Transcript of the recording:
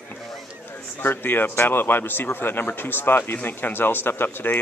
Kurt, the battle at wide receiver for that number 2 spot, do you think Kenzel stepped up today